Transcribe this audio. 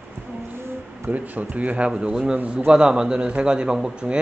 그렇죠. Do you have죠. 그러면 누가 다 만드는 세 가지 방법 중에.